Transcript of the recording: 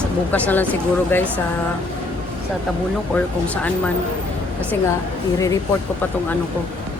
Bukas na lang siguro guys sa Tabunok or kung saan man. Kasi nga, i-report ko pa tong ano ko.